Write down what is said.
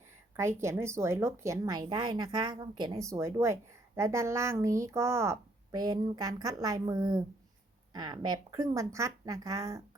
ใครเขียนไม่สวยลบเขียนใหม่ได้นะคะ ต้องเขียนให้สวยด้วย และด้านล่างนี้ก็เป็นการคัดลายมือ แบบครึ่งบรรทัดนะคะ